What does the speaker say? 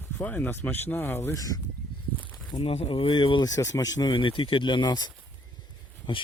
Файна, смачна, але ж вона виявилася смачною не тільки для нас, а ще